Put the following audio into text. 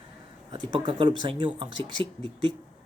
At ipagkakaloob sa inyo ang siksik, dikdik.